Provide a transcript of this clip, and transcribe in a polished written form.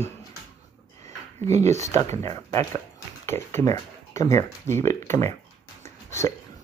You're going to get stuck in there. Back up. Okay, come here. Come here. Leave it. Come here. Sit.